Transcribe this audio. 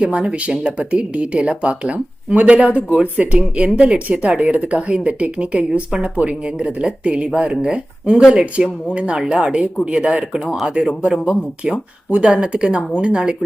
முக்கியமான விஷயங்களை பத்தி டீட்டெயிலா பார்க்கலாம். முதலாவது கோல் செட்டிங். எந்த லட்சியத்தை அடையிறதுக்காக இந்த டெக்னிக்கை யூஸ் பண்ண போறீங்கிறதுல தெளிவா இருங்க. உங்க லட்சியம் 3 நாள்ல அடையக்கூடியதா இருக்கணும். அது ரொம்ப ரொம்ப முக்கியம். உதாரணத்துக்கு நான் 3 நாளைக்குள்ள